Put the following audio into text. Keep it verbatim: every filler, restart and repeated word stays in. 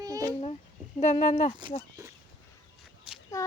இந்தா இந்தா இந்தா இந்தா.